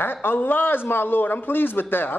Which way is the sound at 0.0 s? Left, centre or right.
Left.